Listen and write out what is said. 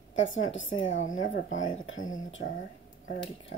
That's not to say I'll never buy the kind in the jar already cut.